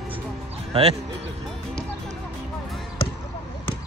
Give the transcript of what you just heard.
है।